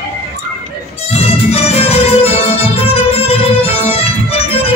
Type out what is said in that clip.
(no speech)